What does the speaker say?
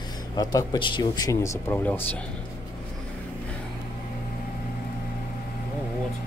А так почти вообще не заправлялся. Ну вот.